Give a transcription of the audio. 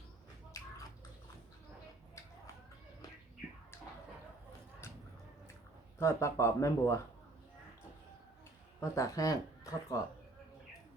ทอดปลากรอบแม่บัว ปลาตากแห้งทอดกรอบ